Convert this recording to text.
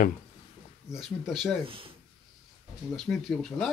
להשמיד את השם ולהשמיד את ירושלים.